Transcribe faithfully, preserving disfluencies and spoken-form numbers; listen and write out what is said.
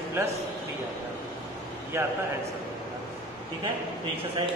Plus three आता है, ये आपका आंसर हो जाएगा। ठीक है, तो एक्सरसाइज।